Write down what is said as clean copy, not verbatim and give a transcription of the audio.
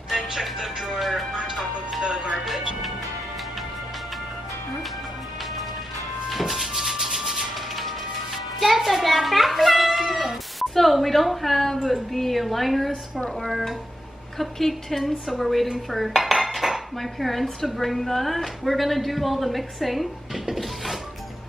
Then check the drawer on top of the garbage. So we don't have the liners for our cupcake tins, so we're waiting for my parents to bring that. We're gonna do all the mixing.